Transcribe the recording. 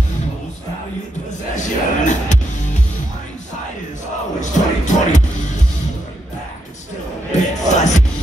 Most valued possession. Hindsight is always 20/20. Looking back, it's still a bit fuzzy.